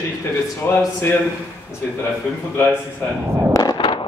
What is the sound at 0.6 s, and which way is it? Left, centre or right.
Speech, left.